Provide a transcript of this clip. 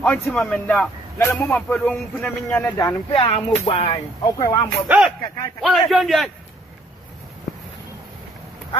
Ɔnti ma menda. Na le mo mapɛ do ɔnwu na menya ne da no, mpɛ a mo gba yi. Ɔkɔ wa mo. Hey! Wana dwan dwan.